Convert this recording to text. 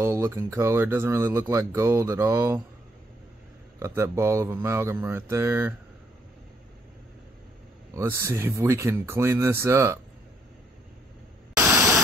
Looking color. Doesn't really look like gold at all. Got that ball of amalgam right there. Let's see if we can clean this up.